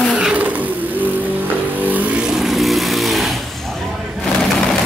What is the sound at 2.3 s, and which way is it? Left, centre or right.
Vehicle, centre.